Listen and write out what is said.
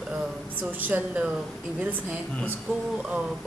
Social evils हैं उसको।